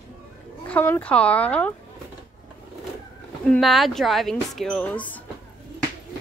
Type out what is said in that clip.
Come on, Cara. Mad driving skills.